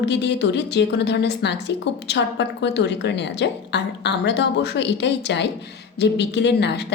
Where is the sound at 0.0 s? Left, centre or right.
Left.